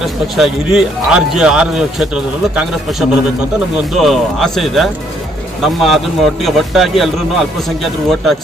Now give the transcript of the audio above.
ಕಾಂಗ್ರೆಸ್ ಪಕ್ಷ ಇಡೀ ಆರು ಕ್ಷೇತ್ರದಲ್ಲೂ ಕಾಂಗ್ರೆಸ್ ಪಕ್ಷ ಬರಬೇಕು ಅಂತ ನಮಗೊಂದು ಆಸೆ ಇದೆ. ನಮ್ಮ ಅದನ್ನು ಒಟ್ಟಿಗೆ ಒಟ್ಟಾಗಿ ಎಲ್ಲರೂ ಅಲ್ಪಸಂಖ್ಯಾತರು ಓಟ್ ಹಾಕಿ.